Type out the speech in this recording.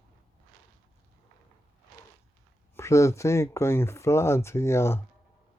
Przez tylko inflacja.